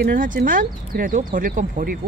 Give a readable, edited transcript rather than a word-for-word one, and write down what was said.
하지만 그래도 버릴 건 버리고.